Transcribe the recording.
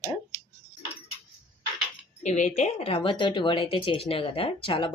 ఇవైతే రవ్వతోటి వడైతే చేసినా కదా, చాలా.